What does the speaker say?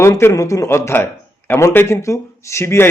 তদন্তের নতুন অধ্যায়, এমনটাই কিন্তু সিবিআই।